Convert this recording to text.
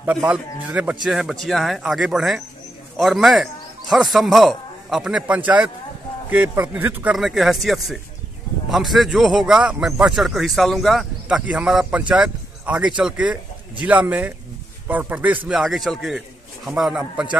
बाल जितने बच्चे हैं, बच्चियां हैं, आगे बढ़ें। और मैं हर संभव अपने पंचायत के प्रतिनिधित्व करने के हैसियत से हमसे जो होगा मैं बढ़ चढ़कर हिस्सा लूंगा, ताकि हमारा पंचायत आगे चल के जिला में और प्रदेश में आगे चल के हमारा नाम पंचायत।